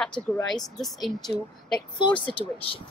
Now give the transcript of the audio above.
Categorized this into like four situations.